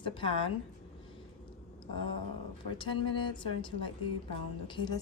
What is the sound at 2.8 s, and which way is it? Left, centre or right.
A woman's voice, centre.